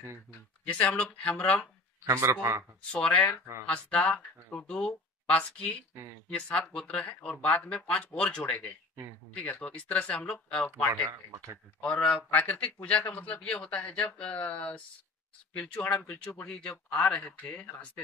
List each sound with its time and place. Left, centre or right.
0.7 s speech: left
2.0 s speech: right
2.9 s speech: left
10.9 s speech: right
11.5 s speech: centre
16.4 s speech: centre